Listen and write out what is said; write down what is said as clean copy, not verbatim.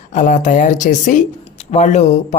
అలా తయారు చేసి వాళ్ళు.